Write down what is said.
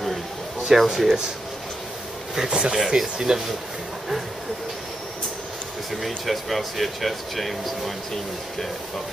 Celsius. Celsius, you never. It's me, chest, Celsius, chest, James 19 get up.